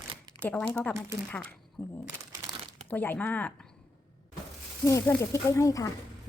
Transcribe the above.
เก็บเอาไว้ให้เขากลับมากินค่ะนี่ ตัวใหญ่มาก นี่เพื่อนเก็บพริกไว้ให้ค่ะ